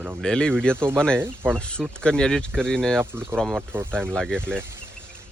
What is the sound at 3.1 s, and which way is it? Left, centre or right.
Speech, centre.